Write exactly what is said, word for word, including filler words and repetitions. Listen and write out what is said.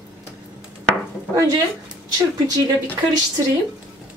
Önce çırpıcıyla bir karıştırayım.